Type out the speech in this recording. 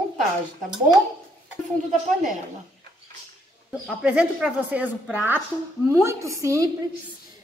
Montagem, tá bom? No fundo da panela. Apresento para vocês o prato, muito simples.